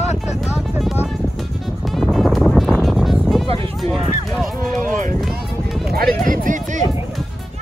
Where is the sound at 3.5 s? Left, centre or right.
Right.